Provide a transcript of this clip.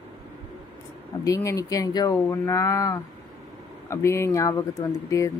அப்படிங்க நிற்க நிற்க ஒவ்வொன்றா அப்படியே ஞாபகத்து வந்துக்கிட்டே இருந்துச்சு.